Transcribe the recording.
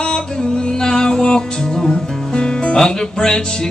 And I walked alone under branches.